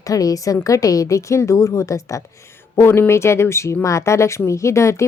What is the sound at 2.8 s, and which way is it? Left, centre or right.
A woman's voice, left.